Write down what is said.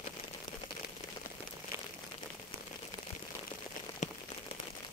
(no speech)